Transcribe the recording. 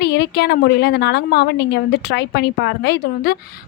இயற்கையான முறையில் இந்த நலங்கு மாவை நீங்கள் வந்து ட்ரை பண்ணி பாருங்கள். இது வந்து.